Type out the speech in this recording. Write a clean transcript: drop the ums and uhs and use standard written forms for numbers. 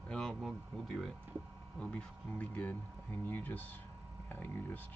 We'll do it. It'll be good. And you just, yeah, you just.